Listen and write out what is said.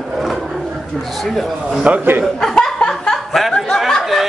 Good to see you. Okay. Happy birthday.